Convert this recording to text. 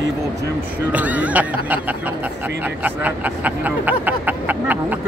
Evil Jim Shooter, he made me kill Phoenix. That, you know, remember, we're